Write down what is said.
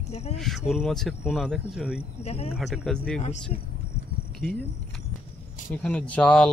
শোল মাছের পোনা দেখেছো, ওই ঘাটের কাছ দিয়ে ঘুরছে। কি এখানে জাল।